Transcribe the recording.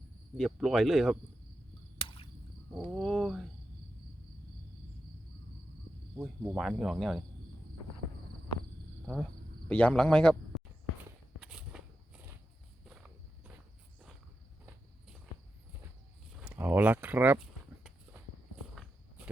เรียบร้อยเลยครับ โอ้ย โอ้ย บ่หมานพี่น้องแนวนี้ ไปยามหลังใหม่ครับ เอาละครับ